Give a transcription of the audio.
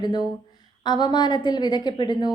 അവമാനത്തിൽ വിതയ്ക്കപ്പെടുന്നു.